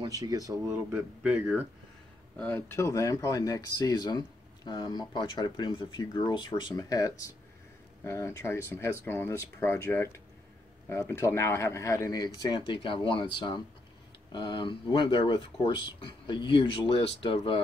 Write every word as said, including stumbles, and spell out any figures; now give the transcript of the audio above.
Once she gets a little bit bigger. Uh, till then, probably next season, um, I'll probably try to put in with a few girls for some hets. Uh, try to get some hets going on this project. Uh, up until now, I haven't had any Axanthic. I've wanted some. Um, we went there with, of course, a huge list of uh,